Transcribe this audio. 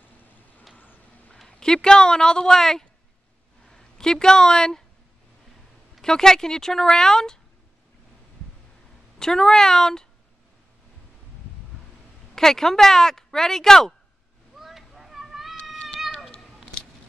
Keep going all the way. Keep going. Okay, can you turn around? Turn around. Okay, come back. Ready, go.